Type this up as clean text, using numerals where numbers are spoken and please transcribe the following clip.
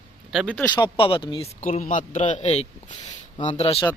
এটার ভিতরে সব পাবা তুমি, স্কুল, মাদ্রাসা।